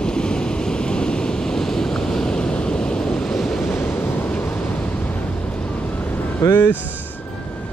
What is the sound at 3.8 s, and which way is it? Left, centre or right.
Waves, left.